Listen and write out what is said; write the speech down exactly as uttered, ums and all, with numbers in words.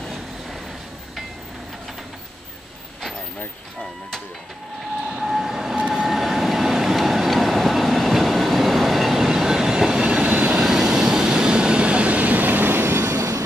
Ah, non è, ah, non è vero.